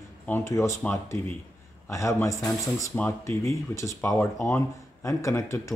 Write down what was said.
onto your smart TV. I have my Samsung Smart TV, which is powered on and connected to